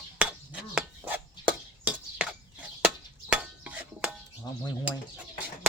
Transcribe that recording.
หอมห่วยๆ